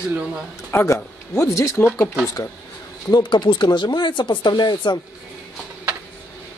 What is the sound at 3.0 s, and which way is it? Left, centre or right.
Speech, left.